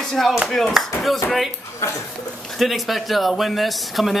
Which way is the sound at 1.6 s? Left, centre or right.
Left.